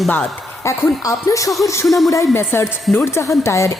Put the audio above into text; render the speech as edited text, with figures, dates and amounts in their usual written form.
সংবাদ। এখন আপনার শহর সোনামুড়ায় মেসার্স নূরজাহান টায়ার।